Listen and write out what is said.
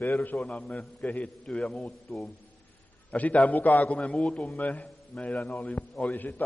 Persoonamme kehittyy ja muuttuu. Ja sitä mukaan kun me muutumme, meidän olisi.